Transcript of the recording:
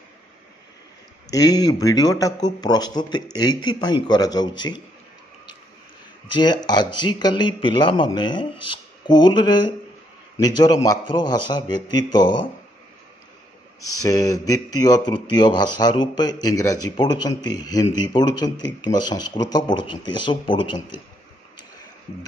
ଏଇ ଭିଡ଼ିଓଟାକୁ ପ୍ରସ୍ତୁତ ଏଇଥିପାଇଁ କରାଯାଉଛି ଯେ ଆଜିକାଲି ପିଲାମାନେ ସ୍କୁଲରେ ନିଜର ମାତୃଭାଷା ବ୍ୟତୀତ ସେ ଦ୍ୱିତୀୟ ତୃତୀୟ ଭାଷା ରୂପେ ଇଂରାଜୀ ପଢ଼ୁଛନ୍ତି, ହିନ୍ଦୀ ପଢ଼ୁଛନ୍ତି କିମ୍ବା ସଂସ୍କୃତ ପଢ଼ୁଛନ୍ତି, ଏସବୁ ପଢ଼ୁଛନ୍ତି।